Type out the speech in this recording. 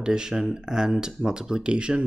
Addition and multiplication.